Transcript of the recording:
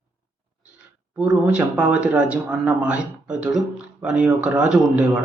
పూర్వము చంపావతి రాజ్యం అన్న మహీపతుడు అనే ఒక రాజు ఉండేవాడు.